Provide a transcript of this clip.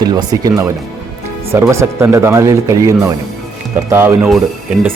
വസിക്കുന്നവനും സർവശക്തന്റെ തണലിൽ കഴിയുന്നവനും കർത്താവിനോട് എന്റെ.